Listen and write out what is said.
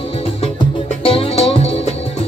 (no speech)